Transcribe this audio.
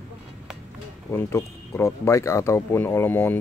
Untuk road bike ataupun all.